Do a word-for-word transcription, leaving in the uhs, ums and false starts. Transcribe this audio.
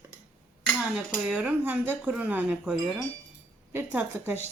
Nane koyuyorum hem de kuru nane koyuyorum. Bir tatlı kaşığı.